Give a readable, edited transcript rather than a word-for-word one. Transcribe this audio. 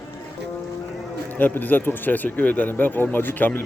Hepinize çok teşekkür ederim. Ben Kavurmacı Kamil.